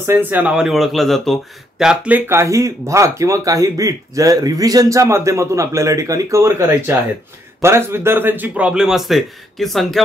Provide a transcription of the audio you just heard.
Sense या नावाने ओळखला जातो. त्यातले काही भाग किंवा काही बीट ज्या रिव्हिजनच्या माध्यमातून आपल्याला या ठिकाणी कव्हर करायचे आहेत. बऱ्याच विद्यार्थ्यांची प्रॉब्लेम असते की संख्या.